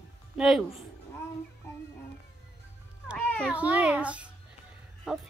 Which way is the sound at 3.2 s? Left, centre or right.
Centre.